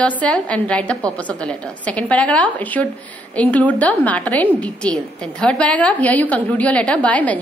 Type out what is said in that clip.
Yourself and write the purpose of the letter. Second paragraph, it should include the matter in detail. Then third paragraph, here you conclude your letter by